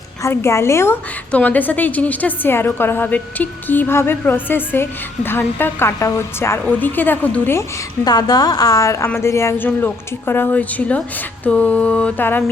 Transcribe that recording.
আর গেলেও তোমাদের সাথে এই জিনিসটা শেয়ারও করা হবে, ঠিক কীভাবে প্রসেসে ধানটা কাটা হচ্ছে। আর ওদিকে দেখো দূরে দাদা আর আমাদের একজন লোক ঠিক করা হয়েছিল, তো তারা।